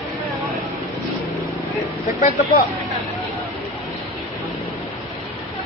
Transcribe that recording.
Segmento po.